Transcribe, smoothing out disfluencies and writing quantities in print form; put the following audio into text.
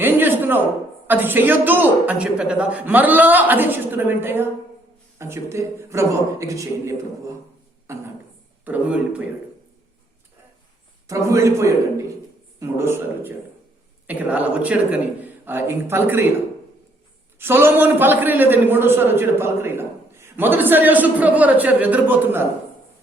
ఏం చేస్తున్నావు? అది చెయ్యొద్దు అని చెప్పా కదా, మరలా అదే చేస్తున్నావు ఏంటయ్యా అని చెప్తే, ప్రభు ఇక చేయండి ప్రభు అన్నాడు. ప్రభు వెళ్ళిపోయాడు. ప్రభు వెళ్ళిపోయాడు అండి. మూడోసారి వచ్చాడు, ఇక రాలా. వచ్చాడు కానీ ఇంక పలకరీలా. సొలొమోను పలకరీలేదండి. మూడోసారి వచ్చాడు, పలకరీలా. మొదటిసారి యేసు ప్రభు వారు వచ్చారు, నిద్రపోతున్నారు.